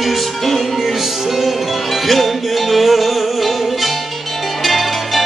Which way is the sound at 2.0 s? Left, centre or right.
Centre.